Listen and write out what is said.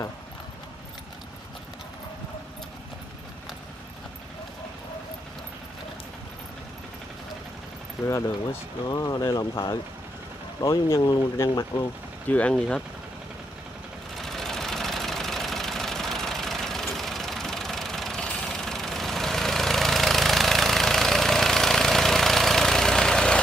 Ra đường nó đây là ông thợ đói nhăn luôn, nhăn mặt luôn, chưa ăn gì hết.